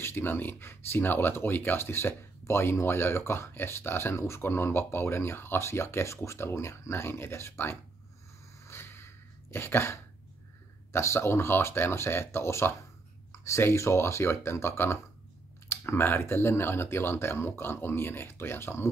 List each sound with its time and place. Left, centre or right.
0.0 s speech: left
8.6 s a sound: left
10.9 s speech: left